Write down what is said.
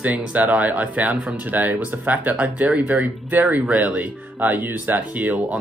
Things that I found from today was the fact that I very, very, very rarely use that heel on.